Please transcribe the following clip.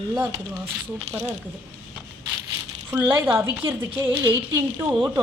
நல்லா இருக்குது, வாசம் சூப்பராக இருக்குது. ஃபுல்லாக இதை அவிக்கிறதுக்கே 18 to